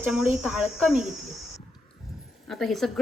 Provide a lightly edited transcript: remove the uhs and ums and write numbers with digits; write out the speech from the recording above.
त्याच्यामुळे इथं हळद कमी घेतली. आता हे सगळं.